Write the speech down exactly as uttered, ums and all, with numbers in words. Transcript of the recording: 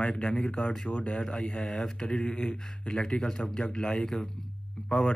My academic record show that I have studied electrical subject like power.